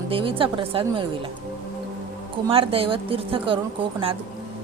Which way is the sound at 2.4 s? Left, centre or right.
Centre.